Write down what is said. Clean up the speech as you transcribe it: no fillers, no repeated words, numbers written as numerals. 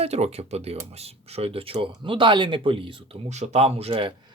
5 років подивимось, що й до чого. Ну, далі не полізу, тому що там уже.